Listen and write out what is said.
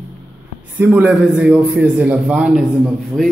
שימו לב איזה יופי, איזה לבן, איזה מבריק.